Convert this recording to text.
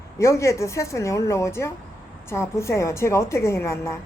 여기에도 새순이 올라오죠? 자, 보세요. 제가 어떻게 해놨나.